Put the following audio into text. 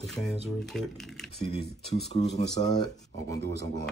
The fans real quick. See these two screws on the side? What I'm gonna do is I'm gonna